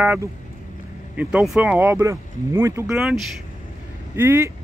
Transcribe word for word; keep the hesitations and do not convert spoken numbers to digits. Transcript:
Então foi uma obra muito grande e